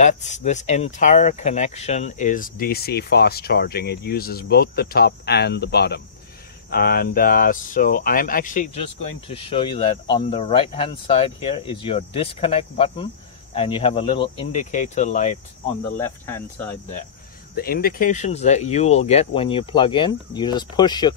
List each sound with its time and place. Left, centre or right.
0.0 s speech: left
16.0 s speech: centre
17.6 s speech: left; by 21.1 s centre